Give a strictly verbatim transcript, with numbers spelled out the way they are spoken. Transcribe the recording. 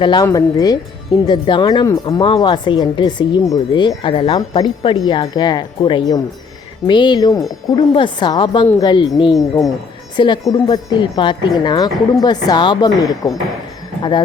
அதெல்லாம் வந்து இந்த தானம் அமாவாசை அன்று செய்யும் பொழுது அதெல்லாம் படிப்படியாக குறையும். மேலும் குடும்ப சாபங்கள் நீங்கும். சில குடும்பத்தில் பார்த்தீங்கன்னா குடும்ப சாபம் இருக்கும். அதாவது.